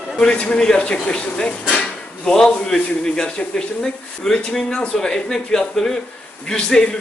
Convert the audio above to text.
Üretimini gerçekleştirmek, doğal üretimini gerçekleştirmek. Üretiminden sonra ekmek fiyatları %50.